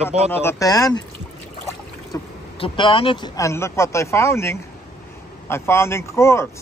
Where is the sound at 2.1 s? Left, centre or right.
Centre.